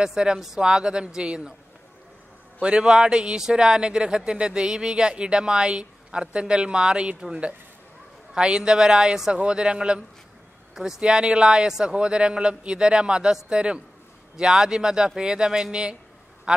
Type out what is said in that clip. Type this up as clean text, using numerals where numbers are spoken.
പുരസ്സരം സ്വാഗതം ചെയ്യുന്നു. ഒരുപാട് ഈശ്വരാനുഗ്രഹത്തിന്റെ ദൈവിക ഇടമായി അർത്തുങ്കൽ മാറിയിട്ടുണ്ട്. ഹൈന്ദവരായ സഹോദരങ്ങളും ക്രിസ്ത്യാനികളായ സഹോദരങ്ങളും ഇതര മതസ്ഥരും ജാതിമത ഭേദമന്യേ.